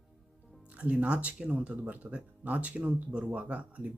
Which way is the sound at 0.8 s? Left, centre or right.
Right.